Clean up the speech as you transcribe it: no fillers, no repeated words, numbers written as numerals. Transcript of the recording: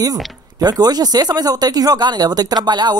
Pior que hoje é sexta, mas eu vou ter que jogar, né, galera? Vou ter que trabalhar hoje.